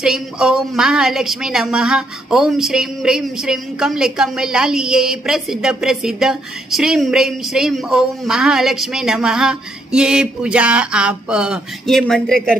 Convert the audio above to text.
श्रीं ओम महालक्ष्मी नमः। ओम श्रीं ह्रीं श्रीं कमले कमलालिये प्रसिद्ध प्रसिद्ध श्रीं ह्रीं श्रीं ओम महालक्ष्मी नमः। ये पूजा आप ये मंत्र कर।